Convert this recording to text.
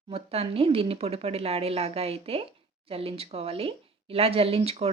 మొత్తాన్ని దీన్ని పొడి పొడిలాడేలాగా అయితే జల్లించుకోవాలి. ఇలా జల్లించుకోవడం.